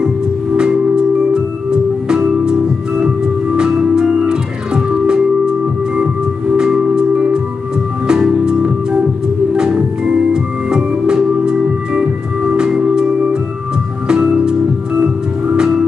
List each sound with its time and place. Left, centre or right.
0.6 s music: centre
3.5 s organ: centre
6.5 s music: centre
9.8 s organ: centre
14.0 s music: centre
15.5 s music: centre